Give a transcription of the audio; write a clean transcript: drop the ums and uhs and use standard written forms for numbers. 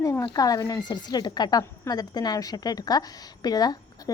നിങ്ങൾക്ക് അളവിനനുസരിച്ചിട്ട് എടുക്കാം കേട്ടോ, മധുരത്തിന് ആവശ്യമായിട്ട് എടുക്കുക. പിന്നെ.